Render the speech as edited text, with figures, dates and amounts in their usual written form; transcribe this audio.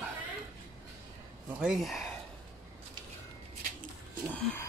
Okay.